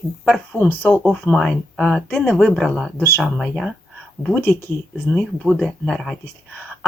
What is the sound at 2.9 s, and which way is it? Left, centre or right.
Speech, left.